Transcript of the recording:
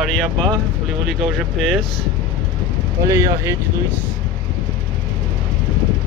Parei a barra, falei, vou ligar o GPS. Olha aí a rede de luz.